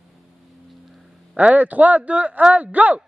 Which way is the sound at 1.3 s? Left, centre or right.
Right.